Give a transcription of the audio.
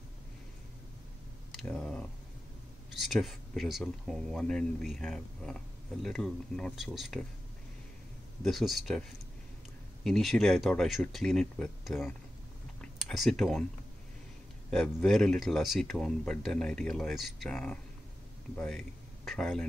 Stiff bristle. On one end we have a little not so stiff. This is stiff. Initially I thought I should clean it with acetone, a very little acetone, but then I realized by trial and